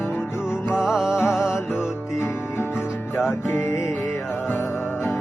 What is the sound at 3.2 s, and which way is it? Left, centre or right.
Music, left.